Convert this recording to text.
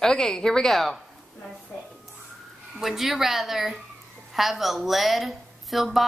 Okay, here we go. My face. Would you rather have a lead-filled bottle?